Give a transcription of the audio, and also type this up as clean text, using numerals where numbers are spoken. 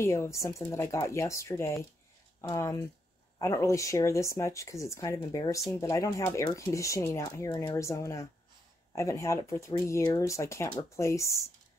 Video of something that I got yesterday. I don't really share this much because it's kind of embarrassing, but I don't have air conditioning out here in Arizona. I haven't had it for 3 years. I can't replace.